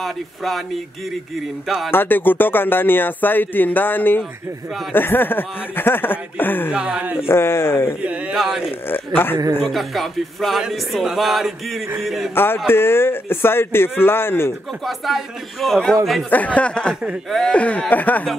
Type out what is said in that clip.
Fulani girigiri ndani. Ati kutoka ndani ya site ndani. Fulani Somali girigiri ndani. Ndani. Kutoka kambi fulani Somali girigiri. Ati site fulani. Tuko kwa site, bro.